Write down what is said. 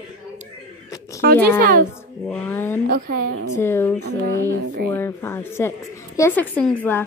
He has 1, 2, 3, 4, 5, 6. He has 6 things left.